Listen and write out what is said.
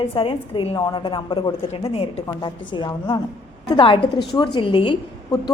Details അറിയാൻ സ്ക്രീനിൽ ഓണറുടെ number കൊടുത്തിട്ടുണ്ട്, നേരിട്ട് കോൺടാക്റ്റ് ചെയ്യാവുന്നതാണ്. അടുത്തതായിട്ട് തൃശ്ശൂർ ജില്ലയിൽ പുത്തൂർ.